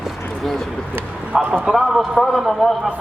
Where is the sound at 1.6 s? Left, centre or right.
Centre.